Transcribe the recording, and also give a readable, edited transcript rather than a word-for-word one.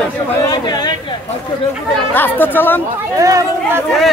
রাস্তা চালান।